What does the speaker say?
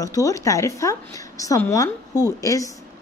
تعرفها someone who is.